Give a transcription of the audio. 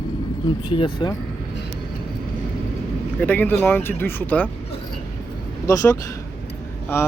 ঠিক আছে, এটা কিন্তু 9 ইঞ্চি 2 সুতা। দর্শক।